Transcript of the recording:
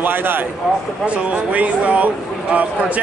WiDi. So we will project.